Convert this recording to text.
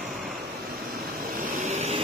(no speech)